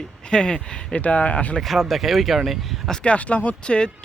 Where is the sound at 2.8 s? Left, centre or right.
Centre.